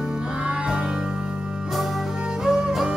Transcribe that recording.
Night.